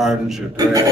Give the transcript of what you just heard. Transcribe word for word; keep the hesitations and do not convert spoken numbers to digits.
Gardens, your grass.